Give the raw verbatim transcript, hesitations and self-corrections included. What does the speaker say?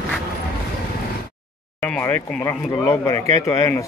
السلام عليكم ورحمة الله وبركاته. أهلا.